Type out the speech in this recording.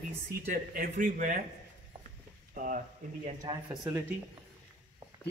Be seated everywhere in the entire facility. The